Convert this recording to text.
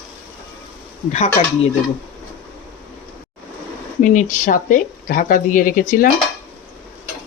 ঢাকা দিয়ে দেব। মিনিট 7 ঢাকা দিয়ে রেখেছিলাম।